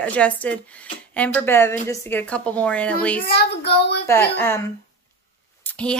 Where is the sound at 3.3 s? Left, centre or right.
Left.